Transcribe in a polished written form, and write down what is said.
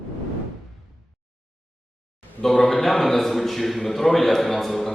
Доброго дня, мене звуть Чих Дмитро, я фінансовий